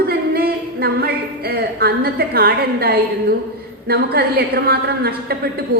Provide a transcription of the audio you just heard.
തന്നെ നമ്മൾ അന്നത്തെ കാടെന്തായിരുന്നു, നമുക്കതിൽ എത്രമാത്രം നഷ്ടപ്പെട്ടു.